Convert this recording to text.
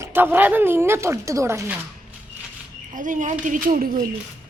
രക്തപ്രേതം നിന്നെ തൊട്ട് തുടങ്ങിയ. അത് ഞാൻ തിരിച്ചു കൊടുക്കുമല്ലോ.